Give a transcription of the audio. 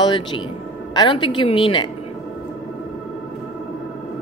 I don't think you mean it.